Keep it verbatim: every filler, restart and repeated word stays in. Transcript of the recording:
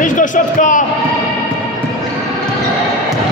Idź do środka!